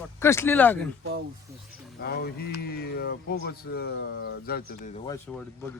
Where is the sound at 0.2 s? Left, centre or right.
Centre.